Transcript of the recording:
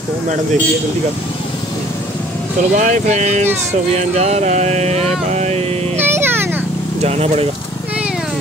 तो मैडम देखिए जल्दी कर। चलो बाय फ्रेंड्स, अभियान जा रहा है, बाय। नहीं जाना, जाना पड़ेगा। नहीं।